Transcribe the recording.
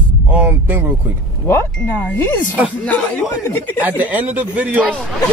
Thing real quick. What? Nah, he's nah. You at the end of the video.